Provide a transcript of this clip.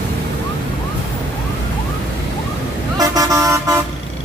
(no speech)